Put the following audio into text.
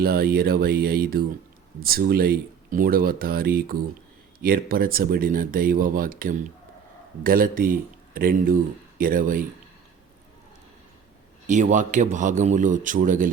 2025 July 3వ తారీఖు ఏర్పరచబడిన దైవవాక్యం గలతీ 2:20. ఈ వాక్య భాగములో చూడగలి.